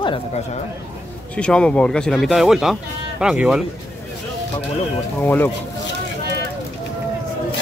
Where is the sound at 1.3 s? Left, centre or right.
Centre.